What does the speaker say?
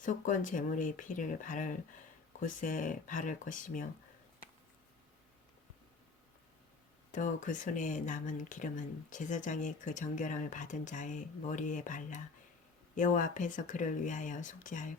속건 제물의 피를 바를 곳에 바를 것이며 또 그 손에 남은 기름은 제사장이 그 정결함을 받은 자의 머리에 발라 여호와 앞에서 그를 위하여 속죄할.